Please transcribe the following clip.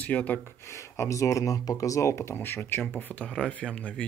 Я так обзорно показал, потому что чем по фотографиям на видео.